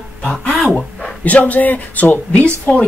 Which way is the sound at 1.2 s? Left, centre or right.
Left.